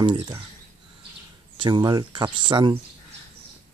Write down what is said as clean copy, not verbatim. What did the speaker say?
합니다. 정말 값싼.